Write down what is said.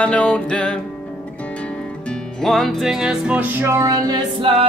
I know them. One thing is for sure in this life.